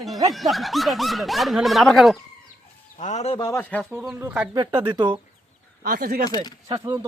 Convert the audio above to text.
কি কাটিয়ে দিলেন? কাটিং হলে আবার কাটো। আরে বাবা, শেষ পর্যন্ত কাটবে একটা দিত। আচ্ছা ঠিক আছে, শেষ পর্যন্ত।